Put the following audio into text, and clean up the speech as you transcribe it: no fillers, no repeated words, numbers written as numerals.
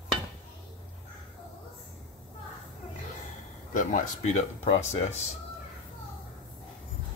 That might speed up the process.